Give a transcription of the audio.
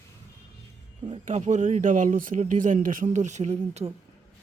কাপড়ের এটা ভালো ছিল, ডিজাইনটা সুন্দর ছিল, কিন্তু।